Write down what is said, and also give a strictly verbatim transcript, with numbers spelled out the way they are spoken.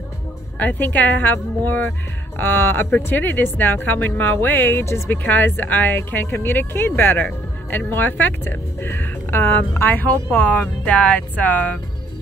I think I have more uh, opportunities now coming my way just because I can communicate better and more effective. Um, I hope um, that uh,